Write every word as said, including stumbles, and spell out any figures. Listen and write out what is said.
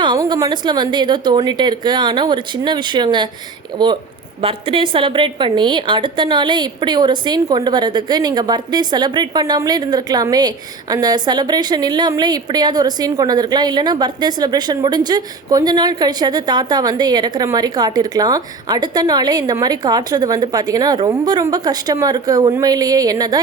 அவங்க மனசில் வந்து ஏதோ தோணிட்டே இருக்குது. ஆனால் ஒரு சின்ன விஷயங்க, ஓ பர்த்டே செலிப்ரேட் பண்ணி அடுத்த நாளே இப்படி ஒரு சீன் கொண்டு வரதுக்கு நீங்கள் பர்த்டே செலிப்ரேட் பண்ணாமலே இருந்திருக்கலாமே. அந்த செலிப்ரேஷன் இல்லாமலே இப்படியாவது ஒரு சீன் கொண்டு வந்திருக்கலாம். இல்லைன்னா பர்த்டே செலிப்ரேஷன் முடிஞ்சு கொஞ்ச நாள் கழிச்சாவது தாத்தா வந்து இறக்குற மாதிரி காட்டியிருக்கலாம். அடுத்த நாளே இந்த மாதிரி காட்டுறது வந்து பார்த்திங்கன்னா ரொம்ப ரொம்ப கஷ்டமாக இருக்குது உண்மையிலேயே. என்னதான்.